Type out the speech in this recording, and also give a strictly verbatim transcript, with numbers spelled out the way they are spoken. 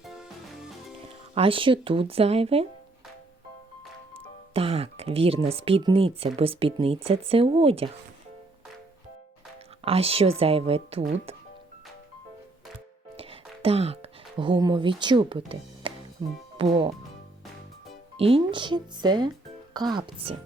А що тут зайве? Так, вірно, спідниця, бо спідниця – це одяг. А що зайве тут? Так, гумові чоботи, бо інші – це капці.